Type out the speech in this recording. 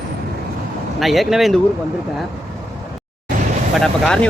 நான் ஏற்கனவே இந்த ஊருக்கு வந்திருக்கேன். பட் அப்போ கார்னி.